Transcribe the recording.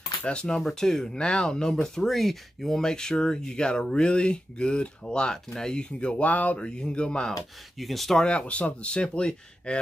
That's number two. Now, number three, you want to make sure you got a really good light. Now, you can go wild or you can go mild. You can start out with something simply.